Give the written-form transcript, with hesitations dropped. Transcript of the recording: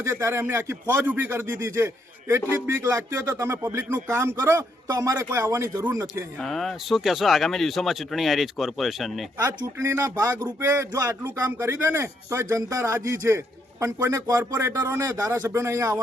છે ત્યારે એમની આખી ફોજ ઊભી કરી દીધી છે. એટલી જ બીક લાગતી હોય તો તમે પબ્લિકનું કામ કરો, તો અમારે કોઈ આવવાની જરૂર નથી અહીંયા. હા, શું કહેશો, આગામી દિવસોમાં ચૂંટણી આવી રહી છે કોર્પોરેશનની? આ ચૂંટણીના ભાગરૂપે જો આટલું કામ કરી દે ને તો એ જનતા રાજી છે, પણ કોઈને કોર્પોરેટરોને, ધારાસભ્યોને અહીંયા આવવાની.